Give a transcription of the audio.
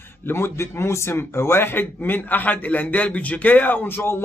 لمدة موسم واحد من أحد الأندية البلجيكيه، وان شاء الله.